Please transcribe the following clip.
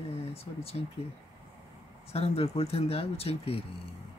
소리 창피해. 사람들 볼 텐데 아이고 창피해.